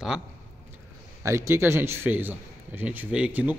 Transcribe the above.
Tá? Aí o que que a gente fez, ó? A gente veio aqui no